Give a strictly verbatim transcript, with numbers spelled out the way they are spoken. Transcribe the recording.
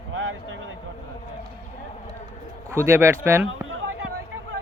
খুদে ব্যাটসম্যান।